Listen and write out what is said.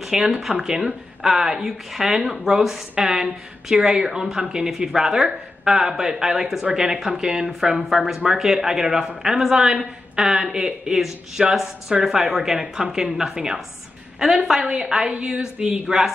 Canned pumpkin. You can roast and puree your own pumpkin if you'd rather, but I like this organic pumpkin from Farmer's Market. I get it off of Amazon, and it is just certified organic pumpkin, nothing else. And then finally, I use the